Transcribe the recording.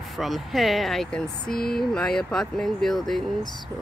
From here, I can see my apartment buildings.